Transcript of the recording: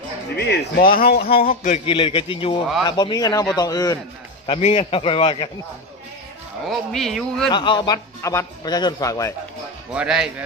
สิมี บ่ เฮาเกิดกินเลยก็จริงอยู่ ถ้าบ่มีเงินเฮาบ่ต้องเอิ้น ถ้ามีเงินเฮาค่อยว่ากัน โอ้ มีอยู่เงิน เอาบัตรประชาชนฝากไว้ บ่ได้